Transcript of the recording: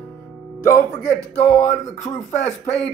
Don't forget to go on to the Crewfest page.